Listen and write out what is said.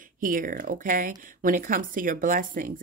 here, okay? When it comes to your blessings.